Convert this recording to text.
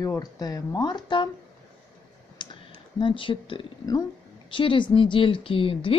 4 марта. Значит, ну, через недельки две.